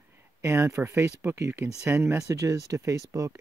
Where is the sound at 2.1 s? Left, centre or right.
Right.